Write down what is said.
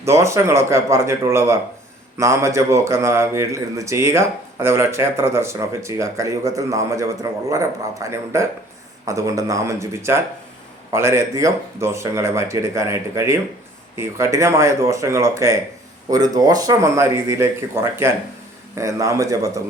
ദോഷങ്ങളൊക്കെ പറഞ്ഞിട്ടുള്ളവർ നാമജപമൊക്കെ വീട്ടിലിരുന്ന് ചെയ്യുക. അതേപോലെ ക്ഷേത്ര ദർശനമൊക്കെ ചെയ്യുക. കലിയുഗത്തിൽ നാമജപത്തിന് വളരെ പ്രാധാന്യമുണ്ട്. അതുകൊണ്ട് നാമം ജപിച്ചാൽ വളരെയധികം ദോഷങ്ങളെ മാറ്റിയെടുക്കാനായിട്ട് കഴിയും. ഈ കഠിനമായ ദോഷങ്ങളൊക്കെ ഒരു ദോഷം എന്ന രീതിയിലേക്ക് കുറയ്ക്കാൻ നാമജപത്വം.